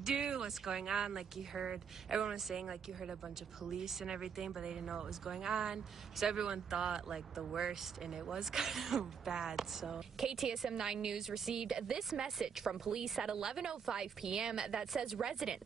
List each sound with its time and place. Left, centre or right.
0.0 s speech: right
15.0 s speech: centre